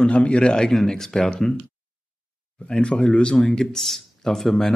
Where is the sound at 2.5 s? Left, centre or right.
Left.